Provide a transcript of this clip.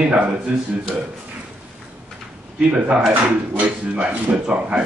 进党的支持者基本上还是维持满意的状态。